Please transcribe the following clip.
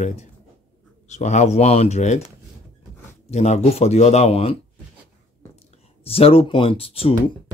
So I have 100. Then I go for the other one, 0.2.